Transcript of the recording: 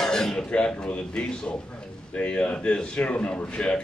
And the tractor was a diesel. They did a serial number check.